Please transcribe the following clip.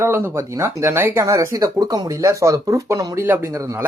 வந்து பாத்தீங்கன்னா இந்த நகைக்கான ரசீதை கொடுக்க முடியல. சோ அதை ப்ரூஃப் பண்ண முடியல அப்படிங்கறதுனால.